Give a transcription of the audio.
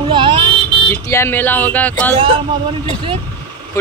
जितिया मेला होगा कल। मधुबनी डिस्ट्रिक्ट।